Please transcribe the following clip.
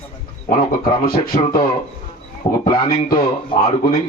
మనం ఒక క్రమశిక్షణతో, ఒక ప్లానింగ్తో ఆడుకుని.